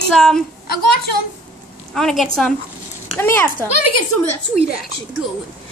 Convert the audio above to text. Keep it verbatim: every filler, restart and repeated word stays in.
Some. I got some. I wanna get some. Let me have some. Let me get some of that sweet action going.